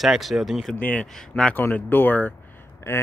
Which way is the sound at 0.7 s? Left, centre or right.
Left.